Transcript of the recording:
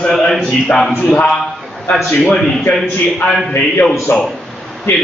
车 N 极挡住它。那请问你根据安培右手电。